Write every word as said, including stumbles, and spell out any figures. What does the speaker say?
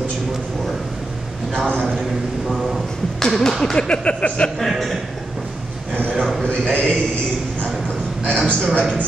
That you work for. And now I have an interview tomorrow for Sleep Number. And I don't really, I, I, I don't know. I, I'm still reconciling.